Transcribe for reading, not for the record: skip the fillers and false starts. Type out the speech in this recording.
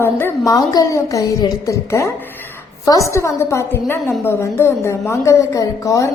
வந்து மாங்கல்யம் கயிறு எடுத்திருக்கேன். ஃபர்ஸ்ட் வந்து பார்த்திங்கன்னா நம்ம வந்து அந்த மாங்கல்ய கயிறு.